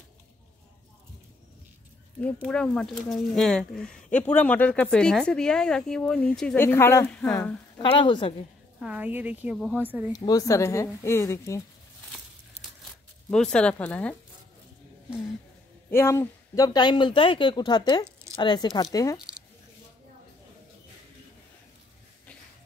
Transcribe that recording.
ये पूरा मटर का ही है। ये पूरा मटर का पेड़ है। से दिया है ताकि वो नीचे जमीन खड़ा, हाँ, खड़ा हो सके। हाँ, ये देखिए बहुत सारे हैं। ये देखिए बहुत सारा फल है। ये हम जब टाइम मिलता है एक एक उठाते हैं और ऐसे खाते हैं।